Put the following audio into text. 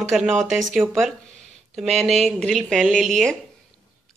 करना होता है इसके ऊपर। तो मैंने ग्रिल पैन ले लिए।